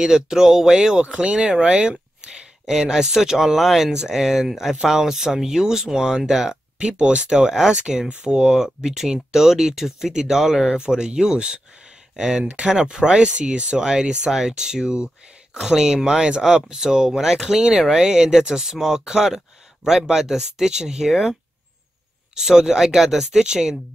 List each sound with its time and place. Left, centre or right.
0.0 s speech: centre
6.8 s speech: right; by 10.8 s centre
10.8 s speech: centre
13.7 s speech: centre
16.3 s speech: right
22.3 s speech: centre